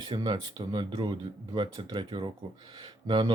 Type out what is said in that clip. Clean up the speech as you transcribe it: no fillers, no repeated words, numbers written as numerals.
17.02.23 року на.